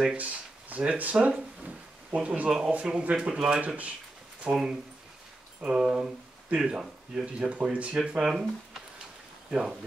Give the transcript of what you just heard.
Sechs Sätze und unsere Aufführung wird begleitet von Bildern, die hier projiziert werden. Ja,